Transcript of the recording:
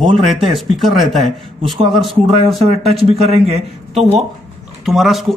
whole रहते हैं, speaker रहता है, उसको अगर स्क्रू ड्राइवर से टच भी करेंगे तो वो तुम्हारा